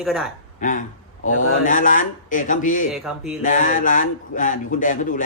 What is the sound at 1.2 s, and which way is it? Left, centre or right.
Speech, left.